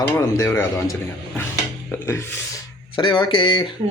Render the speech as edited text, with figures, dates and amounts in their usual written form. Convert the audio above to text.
ನಮ್ಮ ದೇವರೇ ಅದು ಆಂಜನೇಯ. ಸರಿ, ಓಕೆ.